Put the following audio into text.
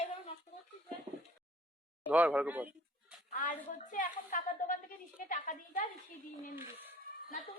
ধর, ভালো করে বল। আর হচ্ছে এখন কাকার দোকান থেকে ঋষিকে টাকা দিয়ে যা, ঋষি দিয়ে নেন না তুমি।